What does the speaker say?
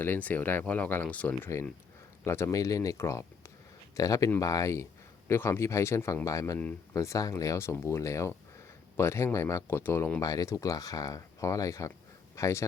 เล่น sell ได้เพราะเรากำลังสวนเทรนด์เราจะไม่เล่นในกรอบ แต่ถ้าเป็น buy ด้วยความที่ price action ฝั่ง buy มันสร้างแล้วสมบูรณ์แล้ว เปิดแท่งใหม่มากดตัวลง buy ได้ทุกราคา เพราะอะไรครับ price